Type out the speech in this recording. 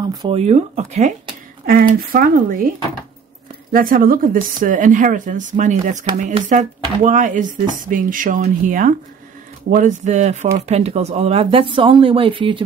For you, okay? And finally, let's have a look at this inheritance money that's coming. Is that, why is this being shown here? What is the Four of Pentacles all about? That's the only way for you to